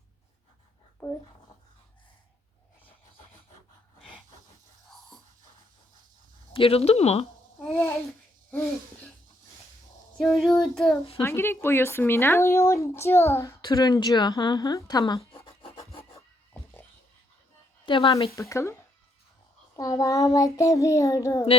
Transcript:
Bu. Yoruldun mu? Evet. Yoruldum. Hangi renk boyuyorsun Mina? Turuncu. Turuncu. Hı hı, tamam. Devam et bakalım. Devam edemiyorum.